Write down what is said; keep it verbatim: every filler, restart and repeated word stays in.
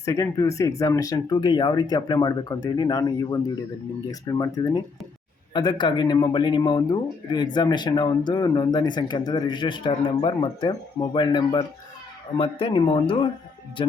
Second P U C examination ಟೂಗೆ ಯಾವ ರೀತಿ apply ಮಾಡಬೇಕು ಅಂತ ಹೇಳಿ ನಾನು ಈ ಒಂದು ವಿಡಿಯೋದಲ್ಲಿ ನಿಮಗೆ ಎಕ್ಸ್ಪ್ಲೇನ್ ಮಾಡ್ತಿದ್ದೀನಿ. ಅದಕ್ಕಾಗಿ ನಿಮ್ಮ ಬಳಿ ನಿಮ್ಮ ಒಂದು ಎಕ್ಸಾಮಿನೇಷನ್ನ ಒಂದು ನೋಂದಣಿ ಸಂಖ್ಯೆ ಅಂತಂದರೆ ರಿಜಿಸ್ಟರ್ ನಂಬರ್ ಮತ್ತು ಮೊಬೈಲ್ ನಂಬರ್ ಮತ್ತು ನಿಮ್ಮ ಒಂದು.